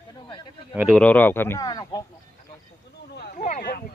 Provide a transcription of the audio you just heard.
มาดูรอบๆครับนี่